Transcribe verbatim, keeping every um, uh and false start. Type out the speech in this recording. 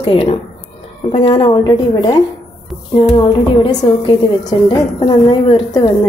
ചെയ്യണം. അപ്പോൾ ഞാൻ ഓൾറെഡി ഇവിടെ ഞാൻ ഓൾറെഡി ഇവിടെ സോക്ക് ചെയ്ത് വെച്ചിട്ടുണ്ട്. ഇതിപ്പോൾ നന്നായി വീർത്ത് വന്നിട്ടുണ്ട്.